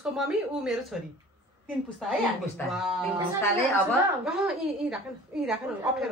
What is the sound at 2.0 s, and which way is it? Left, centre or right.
A woman's voice, centre.